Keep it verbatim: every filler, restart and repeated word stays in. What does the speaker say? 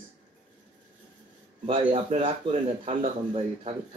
ভাই, আপনি রাগ করেন না, ঠান্ডা হন ভাই।